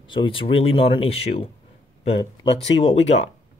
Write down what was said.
So it's really not an issue. But let's see what we got.